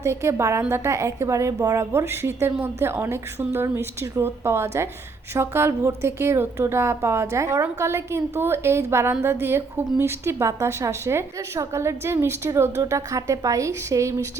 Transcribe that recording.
থেকে বারান্দাটা একেবারে বরাবর। শীতের মধ্যে অনেক সুন্দর মিষ্টি রোদ পাওয়া যায়, সকাল ভোর থেকে রোদ্রটা পাওয়া যায়। গরমকালে কিন্তু এই বারান্দা দিয়ে খুব মিষ্টি বাতাস আসে। সকালের যে মিষ্টি রৌদ্রটা খাটে পাই, সেই মিষ্টি।